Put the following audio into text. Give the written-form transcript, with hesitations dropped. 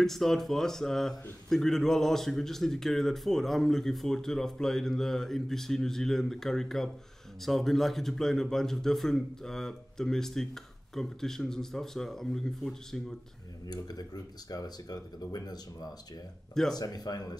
Good start for us. I think we did well last week. We just need to carry that forward. I'm looking forward to it. I've played in the NPC New Zealand, the Currie Cup. So I've been lucky to play in a bunch of different domestic competitions and stuff. So I'm looking forward to seeing what. Yeah, when you look at the group, the Scarlets, they got the winners from last year, semi-finalists.